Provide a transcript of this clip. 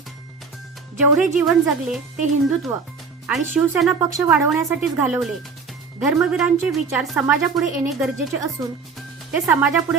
जेवढे जीवन जगले ते हिंदुत्व आणि शिवसेना पक्ष वाढवण्यासाठीच घालवले. धर्मवीरांचे विचार समाजापुढे येणे गरजेचे असून ते समाजापुढे.